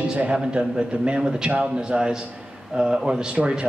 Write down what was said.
Say I haven't done, but The Man with the Child in His Eyes, or The Storyteller.